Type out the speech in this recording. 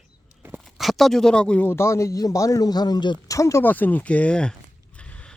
갖다 주더라고요. 나 이런 마늘 농사는 이제 처음 져봤으니까.